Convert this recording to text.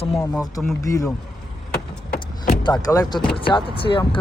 Самому автомобілю. Так, електродверцята, це я вам.